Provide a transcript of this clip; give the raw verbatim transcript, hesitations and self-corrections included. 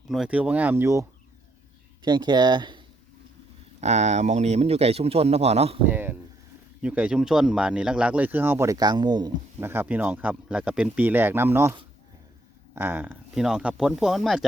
หน่วยถือว่างามอยู่ เพียงแค่ อ่าหมองนี้มันอยู่ไกลชุมชนเนาะพ่อเนาะ แม่น อยู่ไกลชุมชนบ้านนี้หลักๆเลยคือเฮาบ่ได้กางมุ้งนะครับ พี่น้องครับแล้วก็เป็นปีแรกนํเนาะ อ่า พี่น้องครับผลพวงมันมาจาก